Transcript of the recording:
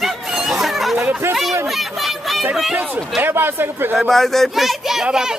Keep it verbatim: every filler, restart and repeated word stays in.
Take a picture with me. Take a picture. Everybody take a picture. Everybody take a picture. Y'all about to